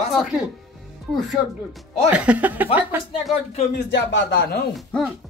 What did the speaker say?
Aqui, o cheiro dele. Olha, não vai com esse negócio de camisa de abadá, não. Hã?